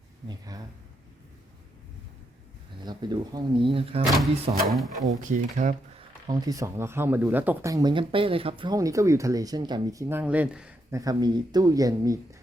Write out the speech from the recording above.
นี่ครับ เดี๋ยวเราไปดูห้องนี้นะครับ ห้องที่ 2 โอเคครับ ห้องที่ 2 เราเข้ามาดูแล้วตกแต่งเหมือนกันเป๊ะเลยครับ ห้องนี้ก็วิวทะเลเช่นกันมีที่นั่งเล่นนะครับ มีตู้เย็นมี